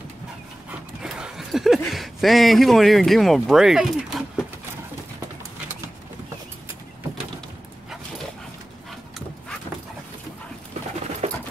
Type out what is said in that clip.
Dang, he won't even give him a break.